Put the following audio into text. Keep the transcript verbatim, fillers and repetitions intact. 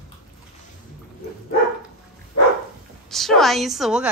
吃完一次，我感。